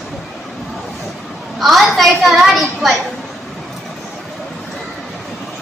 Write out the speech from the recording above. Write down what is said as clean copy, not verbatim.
All sides are equal.